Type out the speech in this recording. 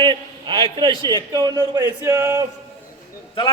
1151 रुपये SF. चला.